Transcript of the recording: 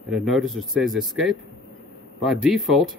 And notice it says escape. By default,